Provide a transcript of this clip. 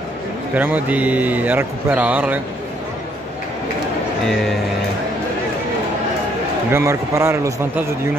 Speriamo di recuperare. E dobbiamo recuperare lo svantaggio di 1.